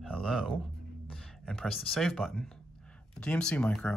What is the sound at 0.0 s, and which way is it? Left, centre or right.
Speech, centre.